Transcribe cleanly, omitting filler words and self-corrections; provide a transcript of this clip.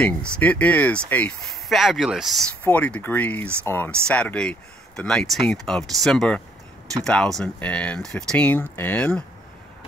It is a fabulous 40 degrees on Saturday, the 19th of December, 2015, and